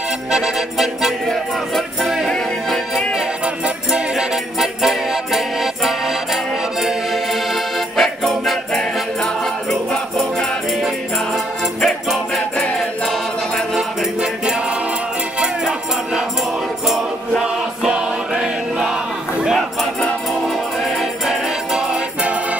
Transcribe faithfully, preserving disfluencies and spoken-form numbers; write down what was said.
E com'è bella l'uva focarina, e com'è bella la bella vendemmia, a far l'amor con la sorella, a far l'amore in mezzo ai.